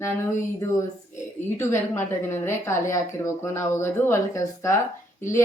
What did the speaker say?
ನಾನು ಇದು ಯೂಟ್ಯೂಬ್ ಎದಕ್ಕೆ ಮಾಡ್ತಾ ಇದ್ದೀನಿ ಅಂದರೆ, ಖಾಲಿ ಹಾಕಿರ್ಬೇಕು. ನಾವು ಹೋಗೋದು ಹೊಲ ಕೆಲ್ಸಕ್ಕೆ ಇಲ್ಲಿ.